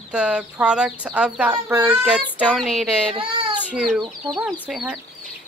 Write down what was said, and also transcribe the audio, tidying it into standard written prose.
The product of that bird gets donated to, hold on, sweetheart,